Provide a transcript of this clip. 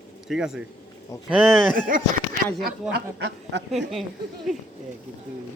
Thik ase. He. Acha, ko. Ek, dui.